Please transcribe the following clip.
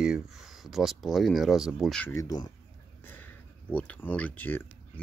В 2,5 раза больше ведомой. Вот, можете.